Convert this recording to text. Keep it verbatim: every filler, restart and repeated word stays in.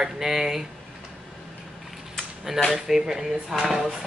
Chardonnay, another favorite in this house.